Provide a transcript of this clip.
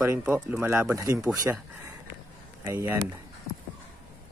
Pa rin po, lumalaban na din po siya. Ayan.